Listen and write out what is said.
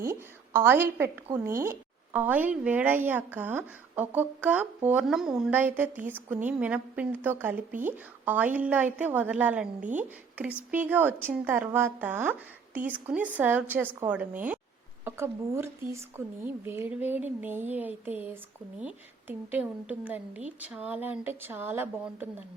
Oil పెట్టుకుని oil వేడయ్యాక ఒక్కొక్క పూర్ణం ఉండ అయితే తీసుకుని మినప్పిండితో కలిపి ఆయిల్లో అయితే వదలాలండి. క్రిస్పీగా వచ్చిన తర్వాత తీసుకుని సర్వ్ చేసుకోవడమే. ఒక బూరు తీసుకుని వేడివేడి నెయ్యి అయితే వేసుకుని తింటే ఉంటుందండి. చాలా అంటే చాలా బాగుంటుందండి.